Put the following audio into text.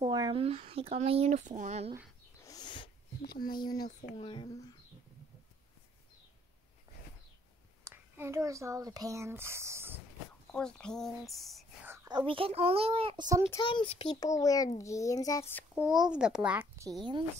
I got my uniform. I got my uniform. And where's all the pants? Where's the pants? We can only wear, sometimes people wear jeans at school, the black jeans.